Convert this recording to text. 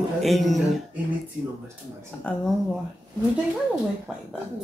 In anything on my stomach. I don't know. We don't even work like that.